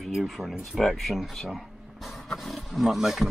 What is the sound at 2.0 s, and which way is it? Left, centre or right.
Roaring cats, centre.